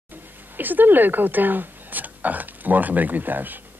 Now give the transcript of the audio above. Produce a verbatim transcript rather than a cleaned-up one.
Is het een leuk hotel? Ach, morgen ben ik weer thuis.